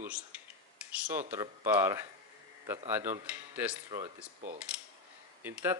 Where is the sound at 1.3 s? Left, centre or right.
Centre.